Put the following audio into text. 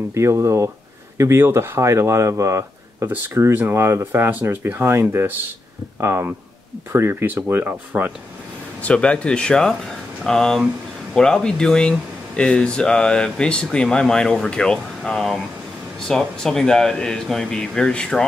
You'll be able to hide a lot of the screws and a lot of the fasteners behind this prettier piece of wood out front. So back to the shop. What I'll be doing is basically, in my mind, overkill. So something that is going to be very strong.